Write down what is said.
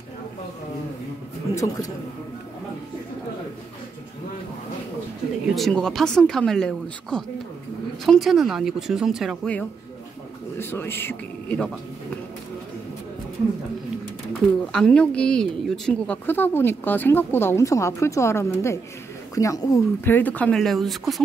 엄청 크죠? 이 친구가 parson 카멜레온 수컷. 성체는 아니고 준성체라고 해요. 그래서 이러가 그 악력이 이 친구가 크다 보니까 생각보다 엄청 아플 줄 알았는데 그냥 veiled 카멜레온 수컷.